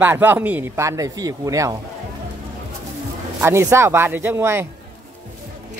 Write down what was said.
บ้านบ่าวมีนี่ปานได้ฟรีคู่แนว อันนี้ 20 บาทได้จักหน่วย